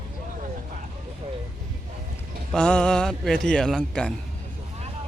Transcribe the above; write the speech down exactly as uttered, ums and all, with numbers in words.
ปาดเวทีอลังการ